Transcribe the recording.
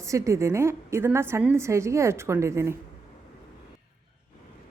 ಒರೆಸಿಟ್ಟಿದ್ದೀನಿ. ಇದನ್ನು ಸಣ್ಣ ಸೈಜಿಗೆ ಹಚ್ಕೊಂಡಿದ್ದೀನಿ.